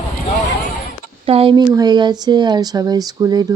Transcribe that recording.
Timing হয়ে গেছে আর সবাই স্কুলে।